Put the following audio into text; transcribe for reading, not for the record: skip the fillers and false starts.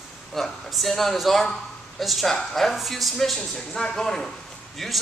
Look, I'm sitting on his arm. Let's try. I have a few submissions here. He's not going anywhere. Usually.